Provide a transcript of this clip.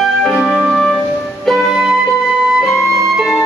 (no speech)